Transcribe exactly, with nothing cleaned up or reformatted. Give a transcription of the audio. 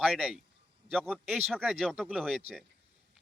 হয় নাই, যখন এই সরকার যতগুলো হয়েছে।